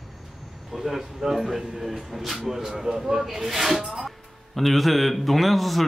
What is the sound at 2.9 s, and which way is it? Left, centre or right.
Speech, right.